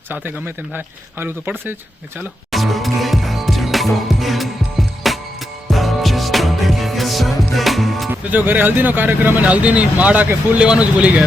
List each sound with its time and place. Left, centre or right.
0.1 s speech: right
2.5 s music: centre
8.1 s speech: right